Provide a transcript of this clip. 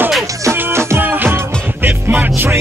If my train.